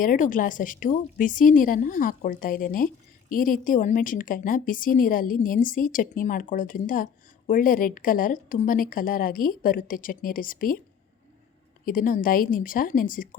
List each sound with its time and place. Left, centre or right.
0.0 s a woman's voice: left
11.9 s a woman's voice: left